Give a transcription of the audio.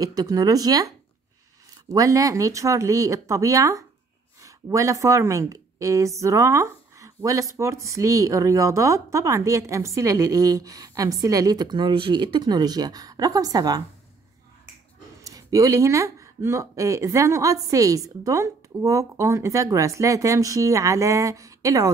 التكنولوجيا، ولا nature للطبيعة، ولا farming الزراعة، ولا sports للرياضات؟ طبعا ديت أمثلة للإيه؟ أمثلة ل technology التكنولوجيا. رقم 7 بيقول لي هنا the نقط says don't walk on the grass، لا تمشي على العشب.